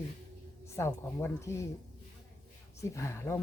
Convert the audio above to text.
เสาร์ของวันที่15ลอง